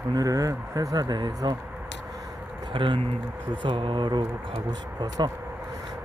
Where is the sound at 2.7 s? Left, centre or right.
Right.